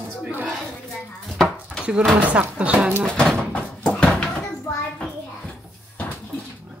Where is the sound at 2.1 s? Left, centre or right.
Right.